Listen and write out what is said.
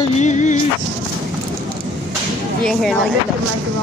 You ain't hear nothing.